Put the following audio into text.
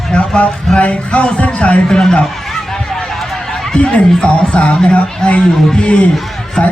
นะครับว่าใครเข้าเส้นชัยเป็นลำดับ ที่ 1 2 3 นะครับให้อยู่ที่สาย